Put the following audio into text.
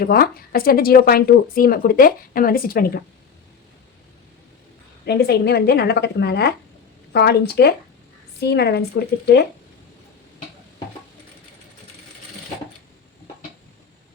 இருக்கோம். ஃபஸ்ட்டு வந்து 0.2 சீம் கொடுத்து நம்ம வந்து ஸ்டிச் பண்ணிக்கலாம். ரெண்டு சைடுமே வந்து நல்ல பக்கத்துக்கு மேலே 1/4 இன்ச்சுக்கு சீம் அலவன்ஸ் கொடுத்துட்டு.